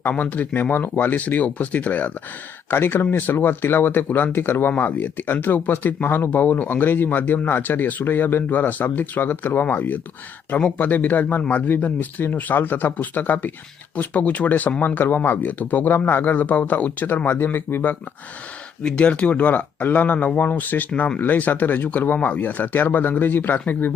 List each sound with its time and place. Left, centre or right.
0.2 s speech: left
2.6 s speech: left
4.8 s speech: left
17.2 s speech: left
18.8 s speech: left